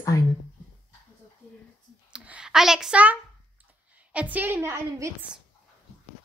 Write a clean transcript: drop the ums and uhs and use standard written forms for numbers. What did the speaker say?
Ein. Alexa, erzähle mir einen Witz.